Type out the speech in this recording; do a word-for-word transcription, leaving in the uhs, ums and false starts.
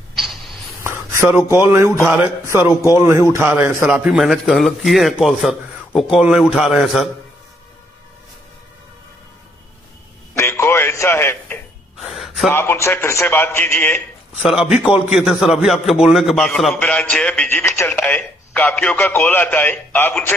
Sir वो call नहीं उठा रहे सर, वो कॉल नहीं उठा रहे हैं सर। आप ही मैनेज कर किए हैं कॉल सर, वो कॉल नहीं उठा रहे हैं सर। देखो ऐसा है सर, आप उनसे फिर से बात कीजिए। सर अभी कॉल किए थे सर, अभी आपके बोलने के बाद सर। आप ब्रांच है, बिजी भी चलता है, काफियों का कॉल आता है, आप उनसे।